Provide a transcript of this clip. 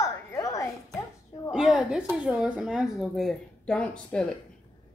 Yours. That's yours. Yeah, this is yours and mine's is over there. Don't spill it.